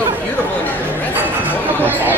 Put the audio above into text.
Beautiful in your dresses.